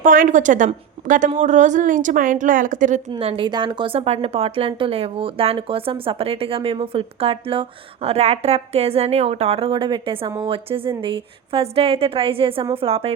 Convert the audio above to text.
పాయింట్కి వచ్చేద్దాం. గత 3 రోజుల నుంచి మా ఇంట్లో ఎలక తిరుగుతుందండి. దానికోసం పడిన పాటలు అంటూ లేవు. దానికోసం సపరేట్గా మేము ఫ్లిప్కార్ట్లో rat trap cage అని ఒకటి ఆర్డర్ కూడా పెట్టేశాము, వచ్చేసింది. ఫస్ట్ డే అయితే ట్రై చేసాము, ఫ్లాప్.